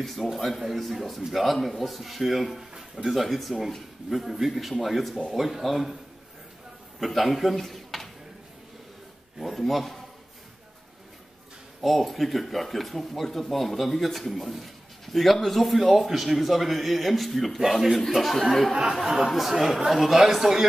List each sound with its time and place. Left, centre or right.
0.0 s speech: centre
7.0 s a man's voice: centre
9.4 s speech: centre
11.8 s speech: centre
18.0 s speech: centre
18.7 s speech: centre